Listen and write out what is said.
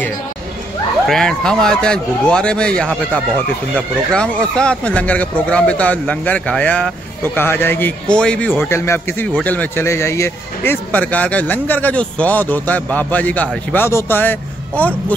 Friends, हम आए थे आज गुरुद्वारे में। यहाँ पे था बहुत ही सुंदर प्रोग्राम और साथ में लंगर का प्रोग्राम भी था। लंगर खाया तो कहा जाए कि कोई भी होटल में, आप किसी भी होटल में चले जाइए, इस प्रकार का लंगर का जो स्वाद होता है, बाबा जी का आशीर्वाद होता है और।